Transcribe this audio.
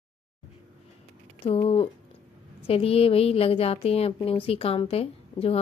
तो चलिए भाई लग जाते हैं अपने उसी काम पे जो।